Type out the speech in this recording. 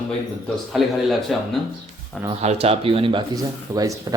ભાઈ બધો ખાલી ખાલી લાગશે અમને. અને હાલ ચા પીવાની બાકી છે. તો ગાઈસ.